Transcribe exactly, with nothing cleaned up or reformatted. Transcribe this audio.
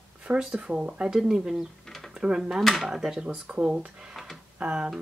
First of all, I didn't even remember that it was called um,